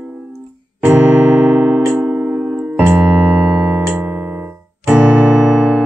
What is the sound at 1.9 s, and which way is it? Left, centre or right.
Keyboard, right.